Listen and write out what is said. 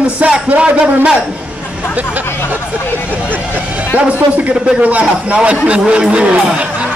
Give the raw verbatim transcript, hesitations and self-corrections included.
In the sack that I've ever met. That was supposed to get a bigger laugh. Now I feel really weird.